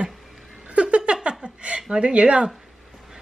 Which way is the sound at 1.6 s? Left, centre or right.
Right.